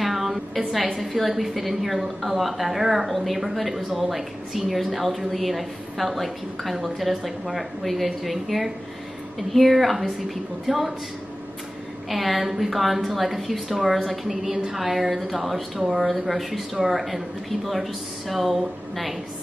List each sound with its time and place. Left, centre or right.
0.0 s a woman's voice: centre
12.1 s a woman's voice: centre